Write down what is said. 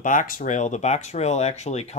Box rail. The box rail actually